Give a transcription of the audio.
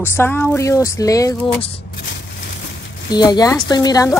Dinosaurios, Legos. Y allá estoy mirando.